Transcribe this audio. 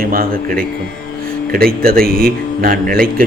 கிடைக்கும். கிடைத்ததை நான் நிலைக்க.